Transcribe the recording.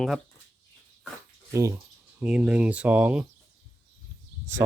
ครับ นี่มี1 2